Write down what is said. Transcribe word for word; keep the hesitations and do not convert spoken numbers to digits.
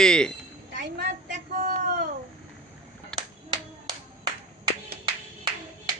Timer দেখো।